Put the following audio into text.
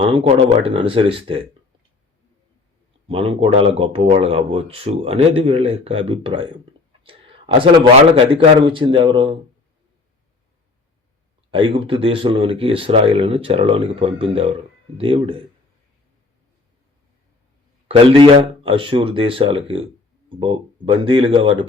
మనం కూడా వాటిని అనుసరిస్తే మనం కూడా అలా గొప్పవాళ్ళు అవ్వచ్చు అనేది వీళ్ళ యొక్క అభిప్రాయం. అసలు వాళ్ళకి అధికారం ఇచ్చింది ఎవరు? ఐగుప్తు దేశంలోనికి ఇశ్రాయేలును చెరలోనికి పంపింది ఎవరు? దేవుడే. కల్దియా, అష్షూరు దేశాలకి బందీలుగా వారిని